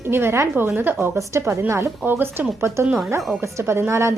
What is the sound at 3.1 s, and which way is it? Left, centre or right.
Speech, right.